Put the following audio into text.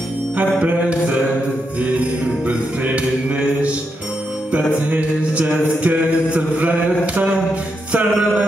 I pray that he will finish, but he just gets a letter.